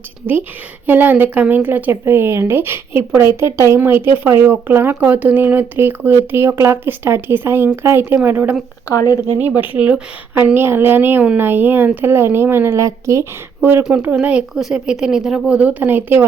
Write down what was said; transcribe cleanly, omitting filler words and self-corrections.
వచ్చింది. ఎలా ఉంది కమెంట్లో చెప్పేయండి. ఇప్పుడైతే టైం అయితే 5 o'clock అవుతుంది. నేను 3 o'clockకి స్టార్ట్ చేసాను. ఇంకా అయితే మడవడం కాలేదు, కానీ బట్టలు అన్నీ అలానే ఉన్నాయి. అంతలోనే మన లక్కీ ఊరుకుంటుందా? ఎక్కువసేపు అయితే నిద్రపోదు తనైతే.